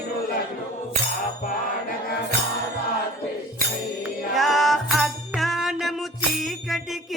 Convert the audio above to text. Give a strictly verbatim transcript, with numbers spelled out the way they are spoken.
Yeah అజ్ఞానము చీకటికి.